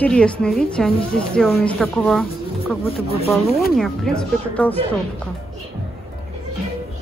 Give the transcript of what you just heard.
Интересно, видите, они здесь сделаны из такого, как будто бы баллоне, а в принципе это толстовка.